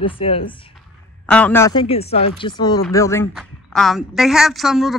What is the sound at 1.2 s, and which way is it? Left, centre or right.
A woman's voice, centre.